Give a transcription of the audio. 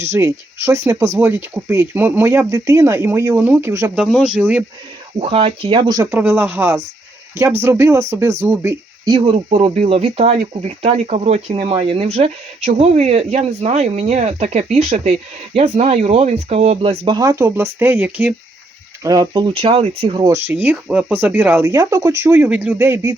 Жити, щось не дозволять купити. Моя б дитина і мої онуки вже б давно жили б у хаті, я б уже провела газ, я б зробила собі зуби, Ігору поробила, Віталіку, Віталіка в роті немає. Невже, чого ви, я не знаю, мені таке пишете, я знаю, Ровенська область, багато областей, які получали ці гроші, їх позабирали. Я тільки чую від людей.